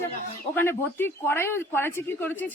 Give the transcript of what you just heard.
ওখানে ভর্তি করাইছি কি করেছে।